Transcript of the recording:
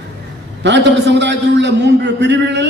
தாழ்த்தப்பட்ட சமுதாயத்தில் உள்ள 3 பிரிவுகளில்.